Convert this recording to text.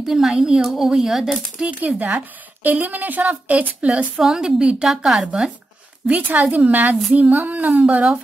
In mind here, over here, the trick is that elimination of H plus from the beta carbon, which has the maximum number of